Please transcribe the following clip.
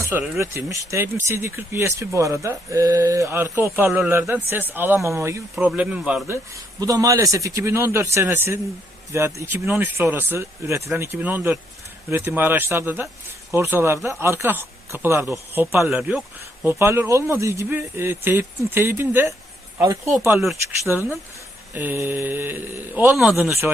Sonra üretilmiş. Teybim CD40 USB bu arada. Arka hoparlörlerden ses alamama gibi problemim vardı. Bu da maalesef 2014 senesi veya 2013 sonrası üretilen 2014 üretimi araçlarda da Corsa'larda arka kapılarda hoparlör yok. Hoparlör olmadığı gibi teybin de arka hoparlör çıkışlarının olmadığını söylüyor.